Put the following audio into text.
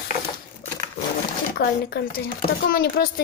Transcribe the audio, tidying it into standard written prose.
Вертикальный контейнер. В таком они просто